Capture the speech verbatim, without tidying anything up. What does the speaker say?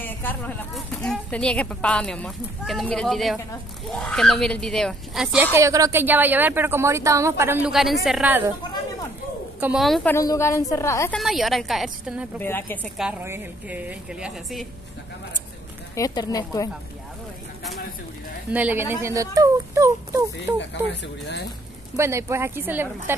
Carlos se la puso. Tenía que papá, mi amor. Que no mire el video. Que no mire el video. Así es que yo creo que ya va a llover, pero como ahorita vamos para un lugar encerrado. Como vamos para un lugar encerrado. Este no llora al caer, si usted no se preocupe. ¿Verdad que ese carro es el que, el que le hace así? La cámara de seguridad. Este Ernesto es. La cámara de seguridad, ¿eh? No le viene diciendo tú, tú, tú, tú, Sí, la cámara de seguridad, ¿eh? Bueno, y pues aquí se le